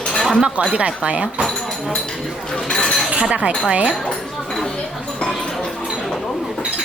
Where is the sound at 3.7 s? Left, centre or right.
Right.